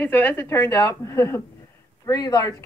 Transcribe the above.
So as it turned out, 3 large